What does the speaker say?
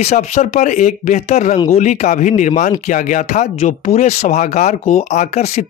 इस अवसर पर एक बेहतर रंगोली का भी निर्माण किया गया था, जो पूरे सभागार को आकर्षित।